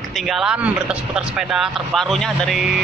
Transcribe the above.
Ketinggalan berita seputar sepeda terbarunya dari